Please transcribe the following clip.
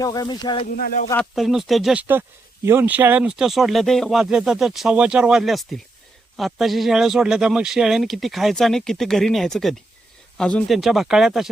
काय मी शेळ्या घेऊन आल्या बघा, आत्ताच नुसत्या जस्ट येऊन शेळ्या नुसत्या सोडल्या, ते वाजले तर त्या 4:15 वाजले असतील. आत्ताची शेळ्या सोडल्या, तर मग शेळ्याने किती खायचं आणि किती घरी न्यायचं कधी, अजून त्यांच्या भकाळ्यात अशा.